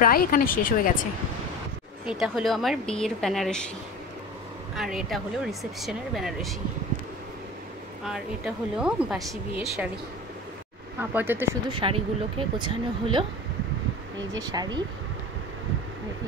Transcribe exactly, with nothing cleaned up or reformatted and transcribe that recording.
প্রায় এখানে শেষ হয়ে গেছে। এটা হলো আমার বিয়ের বেনারসি, আর এটা হলো রিসেপশনের বেনারসি, আর এটা হলো বাসি বিয়ের শাড়ি। আপাতত শুধু শাড়িগুলোকে গোছানো হলো। এই যে শাড়ি।